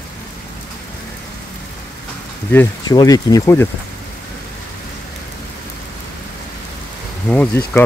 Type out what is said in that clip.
Где человеки не ходят. Вот здесь.